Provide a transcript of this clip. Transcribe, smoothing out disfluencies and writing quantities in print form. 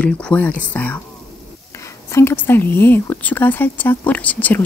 구워야겠어요. 삼겹살 위에 후추가 살짝 뿌려진 채로.